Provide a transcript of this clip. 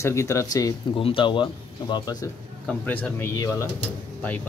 की तरफ से घूमता हुआ वापस कंप्रेसर में ये वाला पाइप।